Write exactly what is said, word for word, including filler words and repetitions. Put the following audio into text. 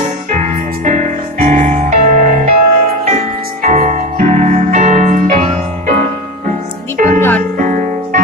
Hindi po yun.